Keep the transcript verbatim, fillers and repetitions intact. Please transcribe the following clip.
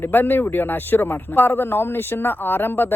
ಬನ್ನಿ, ವಿಡಿಯೋನ ಶುರು ಮಾಡೋಣ. ವಾರದ ನಾಮಿನೇಷನ್ ನ ಆರಂಭದ.